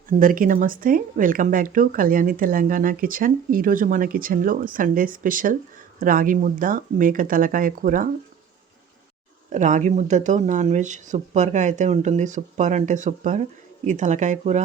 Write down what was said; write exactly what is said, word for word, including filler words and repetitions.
అందరికీ నమస్తే. Welcome back to Kalyani Telangana kitchen. ఈరోజు మన కిచెన్లో సండే స్పెషల్ రాగి ముద్ద, మేక తలకాయ కూర. రాగి ముద్దతో నాన్ వెజ్ సూపర్గా అయితే ఉంటుంది. సూపర్ అంటే సూపర్. ఈ తలకాయ కూర.